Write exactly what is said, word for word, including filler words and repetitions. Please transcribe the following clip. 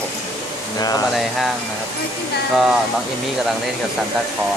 นี่เข้ามาในห้างนะครับ ก็น้องเอมี่กำลังเล่นกับซันตาคลอ